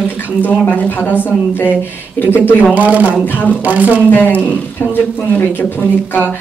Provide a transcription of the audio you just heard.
이렇게 감동을 많이 받았었는데 이렇게 또 영화로 다 완성된 편집본으로 이렇게 보니까.